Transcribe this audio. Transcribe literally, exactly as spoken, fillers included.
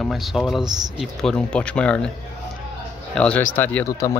Mais sol elas ir por um pote maior, né? Ela já estaria do tamanho.